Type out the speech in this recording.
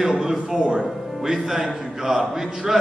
Move forward. We thank you, God. We trust.